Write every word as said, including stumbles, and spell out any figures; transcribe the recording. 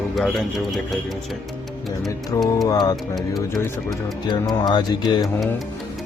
Garden જેવું દેખાઈ રહ્યું છે. ને મિત્રો, આ તમે વ્યૂ જોઈ શકો છો અત્યારનો. આ જગ્યાએ હું.